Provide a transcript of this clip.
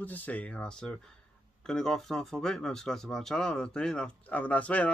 To see. So, gonna go off now for a bit. Remember to subscribe to my channel. Have a nice day.